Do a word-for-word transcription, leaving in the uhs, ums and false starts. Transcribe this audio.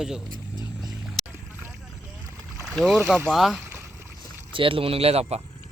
ఎవరు కప్ప? చేతులు మునుగులేదప్ప.